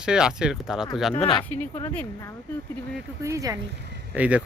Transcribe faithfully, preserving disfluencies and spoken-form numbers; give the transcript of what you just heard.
আছে তারা তো জানবে না। আসিনি কোনোদিন, আমি তো ত্রিবেণীটুকুই জানি। এই দেখুন।